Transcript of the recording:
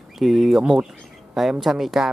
Thì một là em chăn cái ca.